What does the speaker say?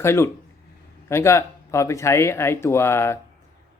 ค่อยหลุด งั้นก็พอไปใช้ไอตัว